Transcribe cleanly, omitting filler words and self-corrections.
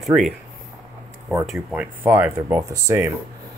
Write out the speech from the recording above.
3 or 2.5, they're both the same.